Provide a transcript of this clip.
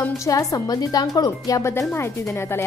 च्या संबंधितांकडून याबद्दल माहिती देण्यात आली.